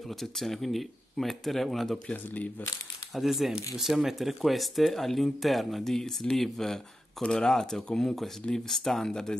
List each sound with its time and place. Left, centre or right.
0.2 s speech: centre
3.2 s speech: centre